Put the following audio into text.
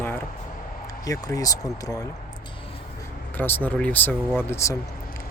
Є круїз-контроль. Якраз на рулі все виводиться.